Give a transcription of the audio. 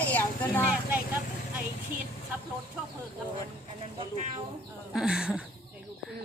แอวตัวเนาะ ได้กับไอ้ชีดขับรถโชเฟอร์ขับรถ อันนั้นบ่เก่า เออ ได้ลูก